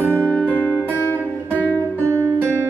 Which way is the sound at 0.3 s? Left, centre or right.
Centre.